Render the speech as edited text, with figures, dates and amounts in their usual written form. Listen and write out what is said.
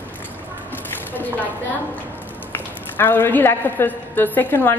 But do you like them? I already like the first, the second one.